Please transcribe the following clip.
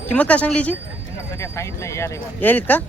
किंमत काय सांगली याची? यायलीत का?